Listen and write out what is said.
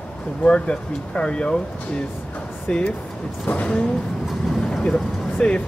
The work that we carry out is safe, it's approved, it's safe.